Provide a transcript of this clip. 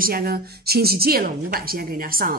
先跟亲戚借了500，先给人家上了。